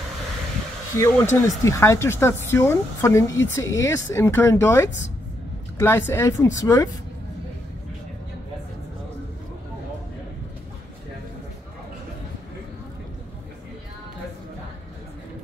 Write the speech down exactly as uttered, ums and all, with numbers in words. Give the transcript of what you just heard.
Hier unten ist die Haltestation von den I C Es in Köln-Deutz, Gleis elf und zwölf.